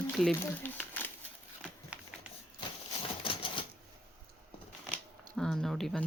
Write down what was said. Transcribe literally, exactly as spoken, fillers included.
Clip. ಹಾಂ, ನೋಡಿ, ಒಂದು.